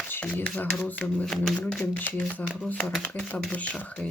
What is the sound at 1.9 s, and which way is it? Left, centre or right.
Speech, left.